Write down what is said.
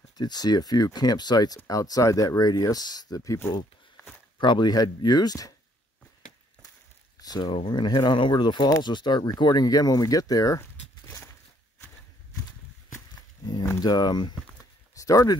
I did see a few campsites outside that radius that people probably had used. So we're going to head on over to the falls. We'll start recording again when we get there. And started